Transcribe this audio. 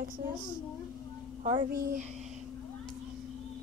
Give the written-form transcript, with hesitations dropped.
Texas, Harvey.